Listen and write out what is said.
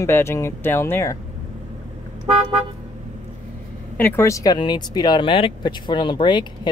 Badging down there. And of course you got an 8-speed automatic. Put your foot on the brake, hit